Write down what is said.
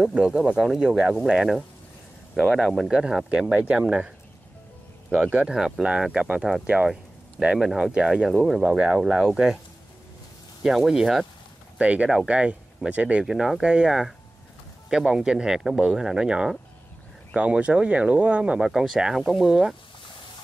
Nước được đó bà con, nó vô gạo cũng lẹ nữa. Rồi bắt đầu mình kết hợp kẽm 700 nè, rồi kết hợp là cặp màu thò chòi để mình hỗ trợ dàn lúa mình vào gạo là ok, chứ không có gì hết. Tùy cái đầu cây mình sẽ điều cho nó cái bông trên hạt nó bự hay là nó nhỏ. Còn một số dàn lúa mà bà con xạ không có mưa á.